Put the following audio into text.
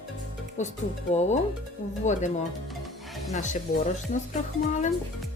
Поступово вводимо наше борошно з крохмалем.